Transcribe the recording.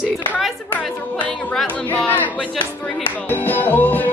Surprise, surprise, we're playing Rattlin' Bog with just 3 people.